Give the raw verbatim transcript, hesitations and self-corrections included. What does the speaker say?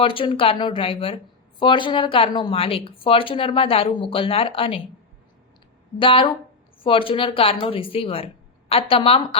Fortune કારનો driver, Fortuner કારનો માલિક, ફોર્ચ્યુનરમાં દારૂ મોકલનાર અને દારૂ ફોર્ચ્યુનર કારનો રિસીવર, આ તમામ.